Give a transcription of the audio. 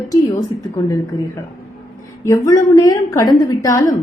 பற்றி யோசித்துக் கொண்டிருக்கிறீர்களா? எவ்வளவு நேரம் கடந்து விட்டாலும்.